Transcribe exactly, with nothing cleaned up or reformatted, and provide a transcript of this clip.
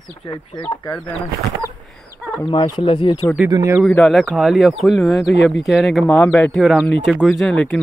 Subscribe share कर देना। और माशाल्लाह से ये छोटी दुनिया को भी डाला, खा लिया, फुल हुए हैं। तो ये अभी कह रहे हैं कि माँ बैठे और हम नीचे घुस जाएँ, लेकिन।